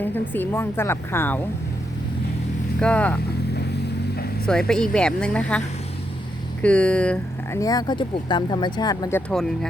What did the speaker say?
ทั้งสีม่วงสลับขาว ก็ สวยไปอีกแบบหนึ่งนะคะ คืออันเนี้ยเขาจะปลูกตามธรรมชาติมันจะทนค่ะ